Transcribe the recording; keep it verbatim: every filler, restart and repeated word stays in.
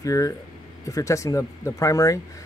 If you're if you're testing the, the primary.